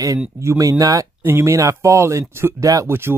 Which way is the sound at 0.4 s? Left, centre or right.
Right.